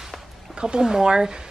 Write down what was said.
A couple more.